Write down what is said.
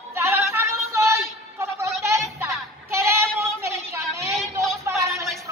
Trabajamos hoy con protesta. Queremos medicamentos para nuestros.